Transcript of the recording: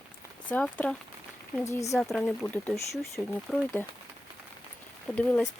Завтра, надіюсь, завтра не буде дощу, сьогодні пройде. Подивилась.